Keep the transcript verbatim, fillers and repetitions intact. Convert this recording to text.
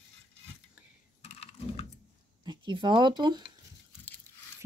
Aqui volto.